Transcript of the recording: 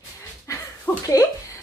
Okay.